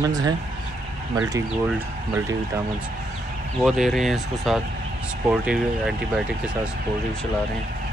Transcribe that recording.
हैं, multi gold, multi vitamins वो दे रहे हैं इसको साथ, सपोर्टिव एंटीबायोटिक के साथ सपोर्टिव चला रहे हैं।